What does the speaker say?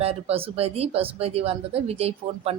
பசுபதி. பசுபதி வந்ததும் விஜய் ஃபோன்.